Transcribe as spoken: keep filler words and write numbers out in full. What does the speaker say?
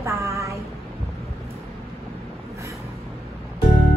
บาย